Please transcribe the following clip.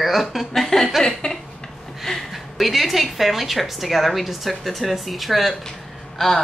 We do take family trips together. We just took the Tennessee trip.